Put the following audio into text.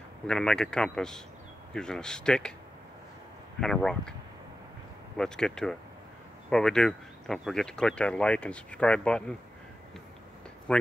We're going to make a compass using a stick and a rock. Let's get to it. What we do, don't forget to click that like and subscribe button. Ring.